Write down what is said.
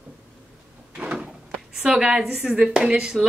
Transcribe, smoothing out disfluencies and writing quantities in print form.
So guys, this is the finished look.